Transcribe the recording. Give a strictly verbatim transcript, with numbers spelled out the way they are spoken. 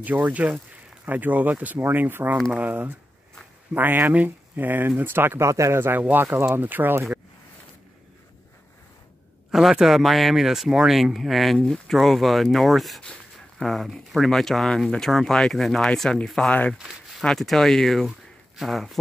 Georgia. I drove up this morning from uh, Miami, and let's talk about that as I walk along the trail here. I left uh, Miami this morning and drove uh, north, uh, pretty much on the Turnpike and then I seventy-five. I have to tell you, uh,